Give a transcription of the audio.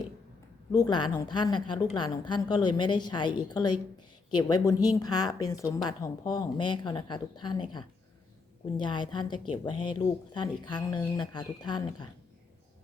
ลูกหลานของท่านนะคะ ลูกหลานของท่านก็เลยไม่ได้ใช้อีกก็เลยเก็บไว้บนหิ้งพระเป็นสมบัติของพ่อของแม่เขานะคะ ทุกท่านเลยค่ะ คุณยายท่านจะเก็บไว้ให้ลูกท่านอีกครั้งนึงนะคะ ทุกท่านนะคะ